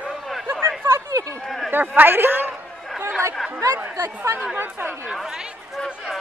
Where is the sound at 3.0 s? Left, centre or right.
Right.